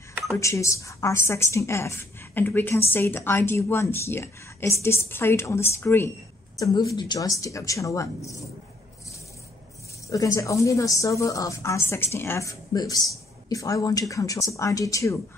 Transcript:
which is R16F, and we can see the ID1 here is displayed on the screen. So move the joystick of channel 1. We can see only the servo of R16F moves. If I want to control sub ID2,